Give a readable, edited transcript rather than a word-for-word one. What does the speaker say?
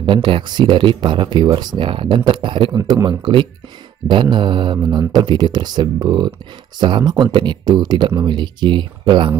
Dan reaksi dari para viewersnya dan tertarik untuk mengklik dan menonton video tersebut. Selama konten itu tidak memiliki pelanggaran.